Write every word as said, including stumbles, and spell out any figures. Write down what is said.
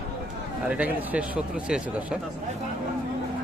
আর এটা কিন্তু শেষ সতেরো চেয়েছে দর্শক।